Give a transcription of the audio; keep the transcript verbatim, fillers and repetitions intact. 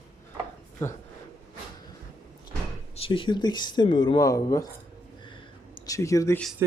Heh. Çekirdek istemiyorum abi ben. Çekirdek istemiyorum.